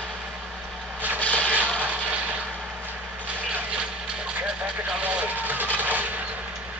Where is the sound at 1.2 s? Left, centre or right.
Left.